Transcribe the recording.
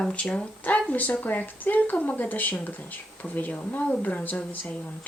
Cię tak wysoko, jak tylko mogę dosięgnąć, powiedział mały brązowy zajączek.